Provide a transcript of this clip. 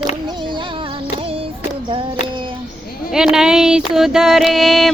દુનિયા નહીં સુધરે. એ નહીં સુધરે.